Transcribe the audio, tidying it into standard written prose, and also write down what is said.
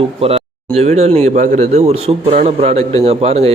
சூப்பராக. இந்த வீடியோவில் நீங்கள் பார்க்குறது ஒரு சூப்பரான ப்ராடக்ட்டுங்க. பாருங்கள்.